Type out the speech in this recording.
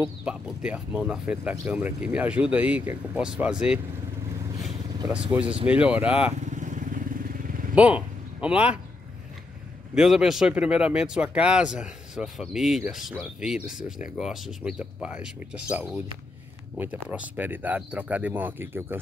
Opa, botei a mão na frente da câmera aqui. Me ajuda aí, o que é que eu posso fazer para as coisas melhorar? Bom, vamos lá? Deus abençoe primeiramente sua casa, sua família, sua vida, seus negócios, muita paz, muita saúde, muita prosperidade. Trocar de mão aqui que eu